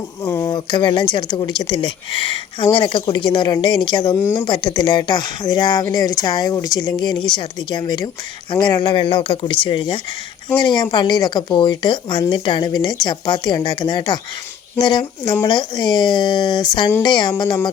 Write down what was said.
ഒക്കെ വെള്ളം ചേർത്ത് കുടിക്കത്തില്ലേ, അങ്ങനെയൊക്കെ കുടിക്കുന്നവരുണ്ട്. എനിക്കതൊന്നും പറ്റത്തില്ല കേട്ടോ. അത് രാവിലെ ഒരു ചായ കുടിച്ചില്ലെങ്കിൽ എനിക്ക് ഛർദ്ദിക്കാൻ വരും, അങ്ങനെയുള്ള വെള്ളമൊക്കെ കുടിച്ചു കഴിഞ്ഞാൽ. അങ്ങനെ ഞാൻ പള്ളിയിലൊക്കെ പോയിട്ട് വന്നിട്ടാണ് പിന്നെ ചപ്പാത്തി ഉണ്ടാക്കുന്നത് കേട്ടോ. അന്നേരം നമ്മൾ സൺഡേ ആകുമ്പം നമുക്ക്.